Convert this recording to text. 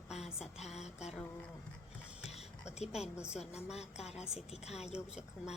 pāsadākaro. บทที่ 8 บทสวดนมการสิทธิคา Yo cakkhumā